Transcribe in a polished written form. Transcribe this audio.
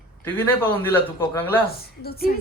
TV नाही पाहून दिला तू कोकांगला?